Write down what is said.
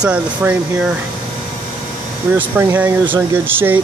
Side of the frame here. Rear spring hangers are in good shape.